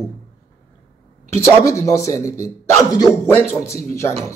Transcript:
Peter Obi did not say anything. That video went on TV channels.